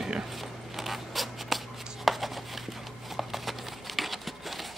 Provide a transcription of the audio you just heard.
Here.